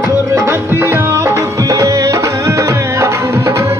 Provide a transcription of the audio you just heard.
दुर्गति आप किए हैं।